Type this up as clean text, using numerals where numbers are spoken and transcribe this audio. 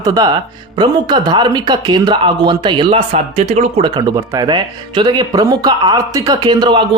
ಪ್ರಮುಖ ಧಾರ್ಮಿಕ ಕೇಂದ್ರ ಆಗುವಂತ ಎಲ್ಲ ಸಾಧ್ಯತೆಗಳು ಕೂಡ ಕಂಡು ಬರ್ತಾ ಇದೆ. ಜೊತೆಗೆ ಪ್ರಮುಖ ಆರ್ಥಿಕ ಕೇಂದ್ರವಾಗುವ.